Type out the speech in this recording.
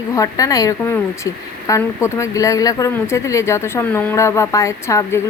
ঘরটা না এরকমই মুছি, কারণ প্রথমে গিলা গিলা করে মুছে দিলে যত সব নোংরা বা পায়ের ছাপ যেগুলো।